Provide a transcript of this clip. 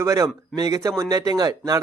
ഇരുവരും മികച്ച മുന്നേറ്റങ്ങൾ.